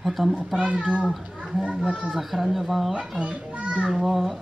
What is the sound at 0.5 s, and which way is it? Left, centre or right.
Speech, right.